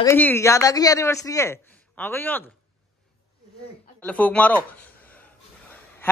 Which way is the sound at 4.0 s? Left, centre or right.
Centre.